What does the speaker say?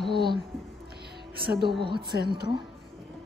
Садового центру.